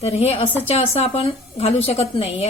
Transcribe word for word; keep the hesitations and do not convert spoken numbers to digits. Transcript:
तर हे असंच्या असं आपण घालू शकत नाही.